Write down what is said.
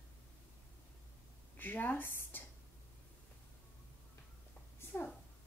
Just so.